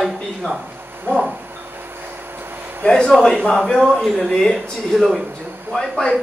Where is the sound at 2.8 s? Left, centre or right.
Centre.